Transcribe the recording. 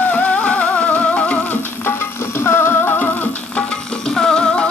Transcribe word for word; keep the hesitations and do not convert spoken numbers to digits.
Oh, oh, oh.